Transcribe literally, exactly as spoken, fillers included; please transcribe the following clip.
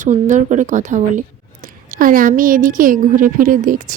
সুন্দর করে কথা বলে। আর আমি এদিকে ঘুরে ফিরে দেখছি।